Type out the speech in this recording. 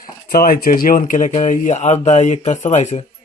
चलायचं, जेवण केलं का अर्धा एक तास चालायचं.